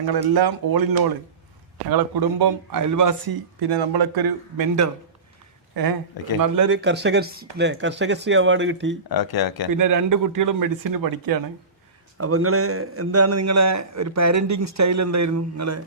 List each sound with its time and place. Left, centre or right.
0.0 s speech: right
6.7 s a man's voice: centre
9.0 s speech: left
9.7 s speech: right
12.1 s a man's voice: right